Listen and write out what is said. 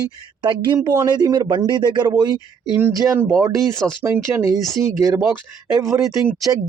తగ్గింపు అనేది మీరు బండి దగ్గర పోయి engine, body, suspension, AC, gear box, everything check.